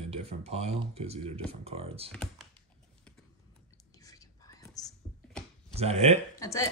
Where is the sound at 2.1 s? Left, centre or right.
Centre.